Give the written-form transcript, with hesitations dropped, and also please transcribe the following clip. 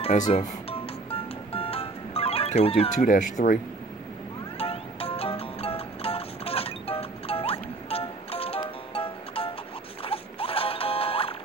As if. Okay, we'll do 2-3.